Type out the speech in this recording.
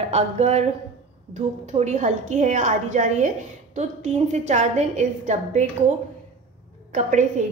अगर धूप थोड़ी हल्की है या आ रही जा रही है तो 3 से 4 दिन इस डब्बे को कपड़े से,